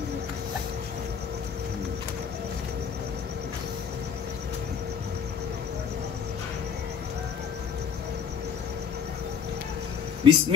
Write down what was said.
بسم.